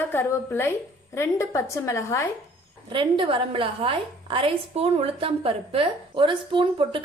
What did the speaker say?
கருவேப்பிலை, 2 பச்சை மிளகாய், 2 வரமிளகாய், அரை ஸ்பூன் உளுத்தம் பருப்பு, 1 ஸ்பூன்.